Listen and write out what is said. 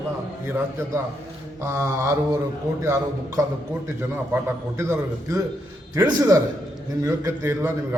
ಈ ರಾಜ್ಯದ 6.5 ಕೋಟಿ, 6.75 ಕೋಟಿ ಜನ ಪಾಠ ಕೊಟ್ಟಿದ್ದಾರೆ, ತಿಳಿಸಿದ್ದಾರೆ. ನಿಮ್ಮ ಯೋಗ್ಯತೆ ಇಲ್ಲ, ನಿಮ್ಗೆ.